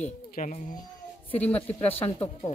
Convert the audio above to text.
क्या नाम है? श्रीमती प्रसन्न टोप्पो।